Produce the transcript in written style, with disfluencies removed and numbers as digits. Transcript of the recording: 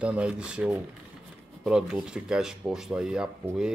Aí de seu produto ficar exposto aí a poeira.